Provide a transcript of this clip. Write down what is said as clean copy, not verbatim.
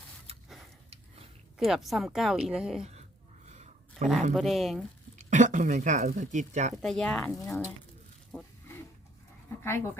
เกือบซ้ำเก่าอีกเลย ขนาดบ่แดง แม่ค่ะเอาจิตจะ เป็นตาย่านพี่น้องเลย คล้ายกว่า